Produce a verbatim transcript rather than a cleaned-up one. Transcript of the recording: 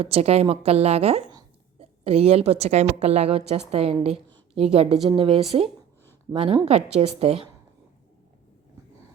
పుచ్చకాయ ముక్కల్లాగా, రియల్ పుచ్చకాయ ముక్కల్లాగా వచ్చేస్తాయండి ఈ గడ్డి జున్ను వేసి మనం కట్ చేస్తే.